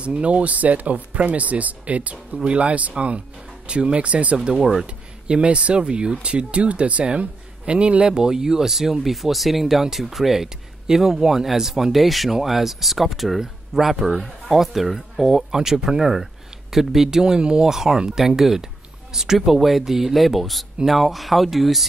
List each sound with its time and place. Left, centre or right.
0.0 s speech: right
4.5 s speech: right
7.1 s speech: right
8.1 s speech: centre